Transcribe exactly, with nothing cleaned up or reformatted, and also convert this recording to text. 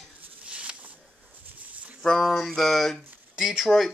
From the Detroit.